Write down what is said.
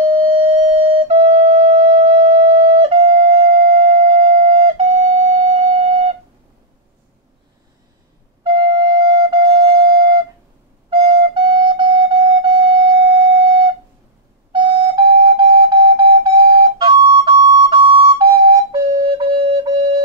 (no speech)